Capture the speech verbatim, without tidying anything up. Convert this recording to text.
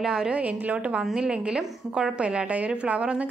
ആ ഒരു എൻഡിലോട്ട് വന്നില്ലെങ്കിലും കുഴപ്പമില്ല കേട്ടോ. ഈ ഒരു ഫ്ലവർ ഒന്ന്.